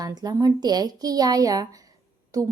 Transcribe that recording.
म्हणते आहे की या या.